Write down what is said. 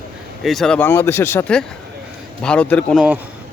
এছাড়া বাংলাদেশের সাথে ভারতের কোনো